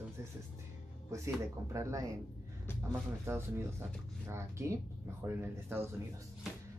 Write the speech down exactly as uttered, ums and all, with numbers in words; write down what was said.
Entonces, este, pues sí, de comprarla en Amazon Estados Unidos aquí, mejor en el de Estados Unidos.